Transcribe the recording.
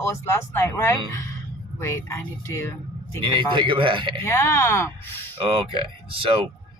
Was last night, right? Mm. Wait, I need to think about You need to think about it. Yeah. Okay, so.